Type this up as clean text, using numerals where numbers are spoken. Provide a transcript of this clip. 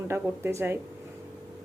করতে চাই।